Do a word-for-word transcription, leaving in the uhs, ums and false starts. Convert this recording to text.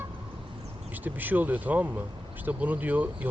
İşte bir şey oluyor, tamam mı? İşte bunu diyor.